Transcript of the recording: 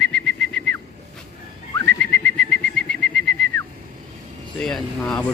So yan mga.